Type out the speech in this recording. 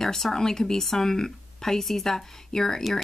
There certainly could be some Pisces that you're